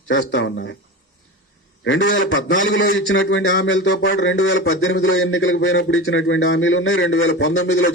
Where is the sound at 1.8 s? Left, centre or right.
Left.